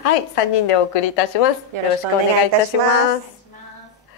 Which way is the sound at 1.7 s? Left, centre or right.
Right.